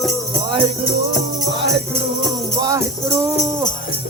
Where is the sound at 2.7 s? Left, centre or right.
Centre.